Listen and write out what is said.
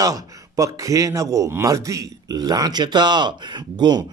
پہ کینگ و مردی لانچتا، گوں۔